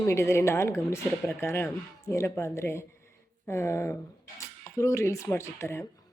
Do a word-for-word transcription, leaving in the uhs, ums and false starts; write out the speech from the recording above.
ಮೀಡ್ಯಾದಲ್ಲಿ ನಾನು ಗಮನಿಸಿರೋ ಪ್ರಕಾರ ಏನಪ್ಪ ಅಂದರೆ, ಅವರು ರೀಲ್ಸ್ ಮಾಡ್ತಿರ್ತಾರೆ.